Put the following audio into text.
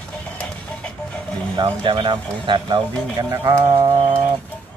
ลิงเราจะมานำฝูงสัตว์เราวิ่งกันนะครับ